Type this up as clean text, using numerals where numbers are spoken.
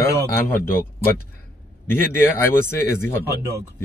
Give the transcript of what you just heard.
And hot dog. But the hit there, I would say, is the hot dog. Hot dog.